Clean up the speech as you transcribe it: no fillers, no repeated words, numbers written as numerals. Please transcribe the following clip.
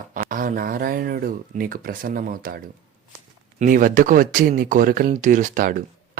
ఆ నారాయణుడు నీకు ప్రసన్నమవుతాడు. నీ వద్దకు వచ్చి నీ కోరికలను తీరుస్తాడు.